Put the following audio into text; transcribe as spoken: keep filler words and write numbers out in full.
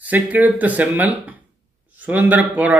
செக்கிழுத்த செம்மல், சுதந்திரப் போராட்ட.